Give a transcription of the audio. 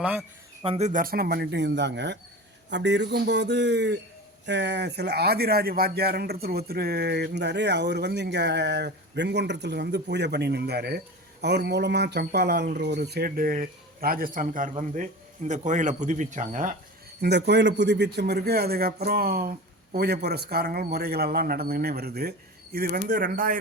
வந்து தரிசனம் பண்ணிட்டு இருந்தாங்க. அப்படி இருக்கும்போது சில ஆதிராஜ வாத்தியாருன்றது ஒருத்தர் இருந்தார். அவர் வந்து இங்கே வெங்குன்றத்தில் வந்து பூஜை பண்ணின்னு இருந்தார். அவர் மூலமாக சம்பாலால்ன்ற ஒரு சேட்டு ராஜஸ்தான்கார் வந்து இந்த கோயிலை புதுப்பிச்சாங்க. இந்த கோயிலை புதுப்பிச்ச பிறகு அதுக்கப்புறம் பூஜை புரஸ்காரங்கள் முறைகளெல்லாம் நடந்துக்கினே வருது. இது வந்து